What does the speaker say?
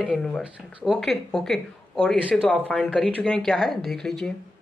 Inverse x. Okay okay, और इसे तो आप फाइंड कर ही चुके हैं क्या है, देख लीजिए।